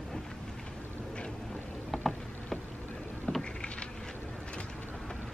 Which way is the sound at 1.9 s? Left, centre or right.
Centre.